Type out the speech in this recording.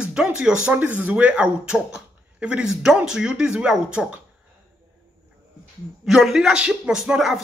Done to your son, this is the way I will talk. If it is done to you, this is the way I will talk. Your leadership must not have.